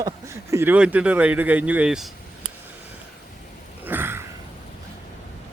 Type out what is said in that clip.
20 മിനിറ്റിന്റെ ride കഴിഞ്ഞു guys.